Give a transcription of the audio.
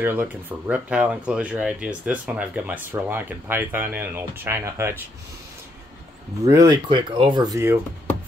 They're looking for reptile enclosure ideas. This one I've got my Sri Lankan python in, an old China hutch. Really quick overview.